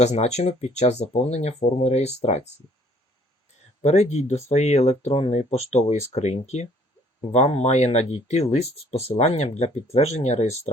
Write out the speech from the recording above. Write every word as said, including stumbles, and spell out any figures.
Зазначену під час заповнення форми реєстрації. Перейдіть до своєї електронної поштової скриньки. Вам має надійти лист з посиланням для підтвердження реєстрації.